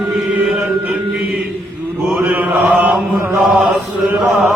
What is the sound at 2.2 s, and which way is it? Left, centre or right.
Chant, right.